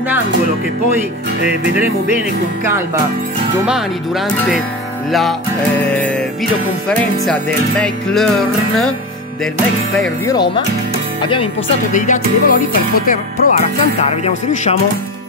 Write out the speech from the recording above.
Un angolo che poi vedremo bene con calma domani durante la videoconferenza del Make Learn, del Make Fair di Roma. Abbiamo impostato dei dati e dei valori per poter provare a cantare, vediamo se riusciamo.